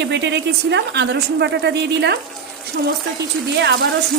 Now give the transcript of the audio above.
বেটে রেখেছিলাম আদা রসুন বাটাটা দিয়ে দিলাম। সমস্ত কিছু দিয়ে আবারও।